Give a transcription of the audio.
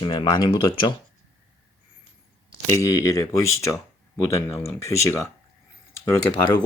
많이 묻었죠? 애기 이래 보이시죠? 묻었는 표시가 이렇게 바르고.